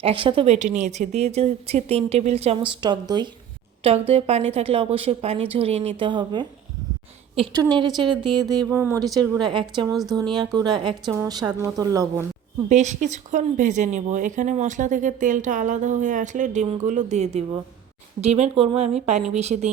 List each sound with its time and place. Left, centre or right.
0.0 s a woman's voice: right
9.9 s speech: centre
10.2 s a woman's voice: centre
12.6 s a woman's voice: right